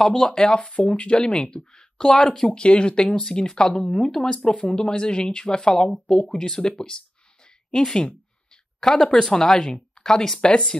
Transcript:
Fábula é a fonte de alimento. Claro que o queijo tem um significado muito mais profundo, mas a gente vai falar um pouco disso depois. Enfim, cada personagem, cada espécie,